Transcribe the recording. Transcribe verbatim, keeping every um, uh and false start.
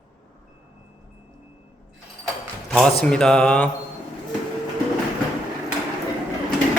다 왔습니다.